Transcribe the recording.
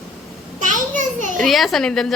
Thank you. Riyaz எனக்கு தெரிஞ்ச.